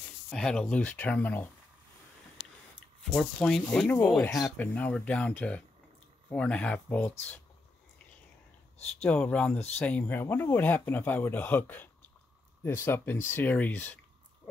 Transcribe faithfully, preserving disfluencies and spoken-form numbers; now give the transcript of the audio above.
I had a loose terminal. four point eight I wonder what would happen. Now we're down to four and a half volts. Still around the same here. I wonder what would happen if I were to hook this up in series.